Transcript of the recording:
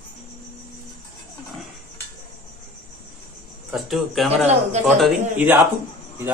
First camera ఫోటోది ఇది ఆపు. ఇది.